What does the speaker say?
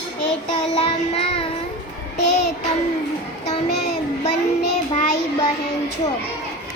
એટલા માટે તમે બંને ભાઈ બહેન છો.